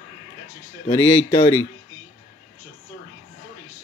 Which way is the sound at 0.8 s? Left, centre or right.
Centre.